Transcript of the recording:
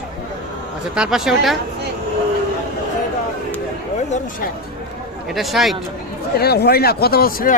আচ্ছা, তার পাশে ওটা? ওই ধরুন 60। এটা 60। এটা হয় না, কত বছর।